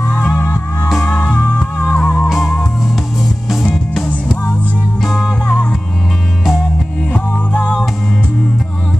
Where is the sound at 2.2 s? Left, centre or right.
Centre.